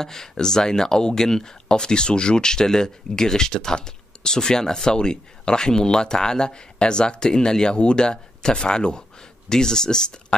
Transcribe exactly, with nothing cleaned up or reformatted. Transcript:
Seine Augen auf die Sujud-Stelle gerichtet hat. Sufyan al-Thawri, rahimullah ta'ala, er sagte, Inna al-Yahuda taf'aluh. Dieses ist